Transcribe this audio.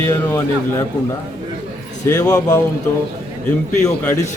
అనేది లేకుండా సేవాభావంతో ఎంపీ ఒక అడిషనల్.